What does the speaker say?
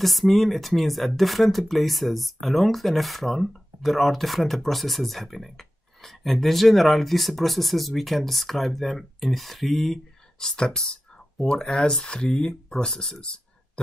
This mean? It means at different places along the nephron, there are different processes happening. And in general, these processes, we can describe them in three steps or as three processes. The